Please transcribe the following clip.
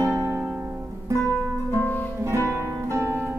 (no speech)